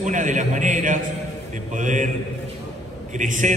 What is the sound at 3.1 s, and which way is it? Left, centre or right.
Speech, right.